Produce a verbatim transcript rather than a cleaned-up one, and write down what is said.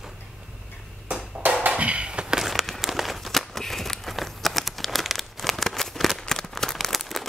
(no speech)